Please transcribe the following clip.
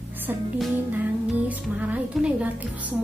Sedih, nangis, marah itu negatif semua.